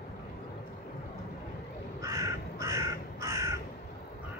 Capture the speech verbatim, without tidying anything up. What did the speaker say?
(no speech)